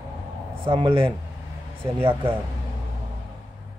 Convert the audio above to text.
Sàmm leen seen yaakaar.